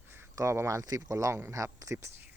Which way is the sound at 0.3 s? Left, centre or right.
Right.